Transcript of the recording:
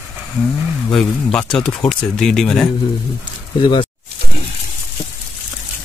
ভাই বাচ্চা তো ফুটছে ডিমের। হ্যাঁ। এই যে।